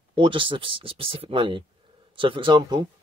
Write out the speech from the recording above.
or just a specific value. So for example,